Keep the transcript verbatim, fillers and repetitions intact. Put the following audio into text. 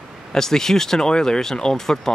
As the Houston Oilers, an old football